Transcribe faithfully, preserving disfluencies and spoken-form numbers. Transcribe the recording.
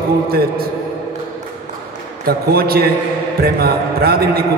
Fakultet. Takođe, prema pravilniku.